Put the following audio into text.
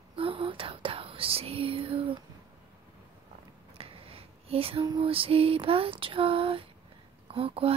我偷偷笑。醫生護士不在，我。